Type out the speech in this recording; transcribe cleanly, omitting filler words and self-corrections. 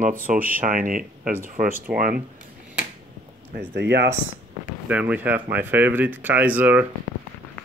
Not so shiny as the first one, as the Yas. Then we have my favorite Kaiser.